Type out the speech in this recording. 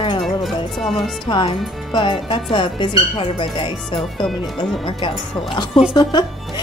In a little bit, it's almost time, but that's a busier part of my day, so filming it doesn't work out so well.